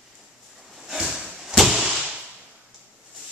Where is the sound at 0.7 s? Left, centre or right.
Centre.